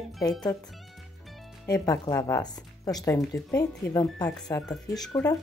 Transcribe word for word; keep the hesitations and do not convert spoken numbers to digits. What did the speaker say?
Petët e bakllavas. Do shtojmë dy petë, i vëmë paksa të fishkura.